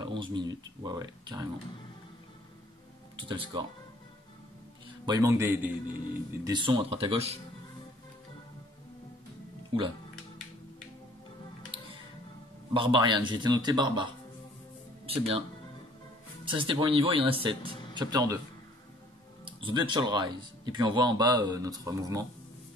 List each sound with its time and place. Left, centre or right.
0.0 s speech: centre
3.2 s speech: right
5.0 s speech: centre
6.4 s speech: centre
9.7 s speech: right
12.7 s speech: right
15.0 s speech: right
16.4 s speech: right
19.4 s speech: centre